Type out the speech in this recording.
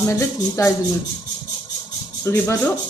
ಆಮೇಲೆ ತಿಂತಾ ಇದ್ದೀನಿ ಲಿವರು.